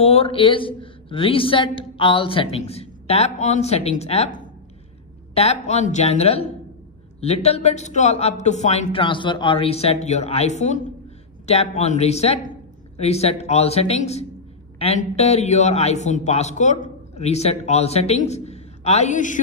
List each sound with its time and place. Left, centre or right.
0.0 s a man's voice: left